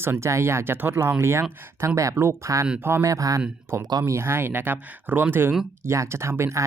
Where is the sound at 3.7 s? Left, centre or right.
Right.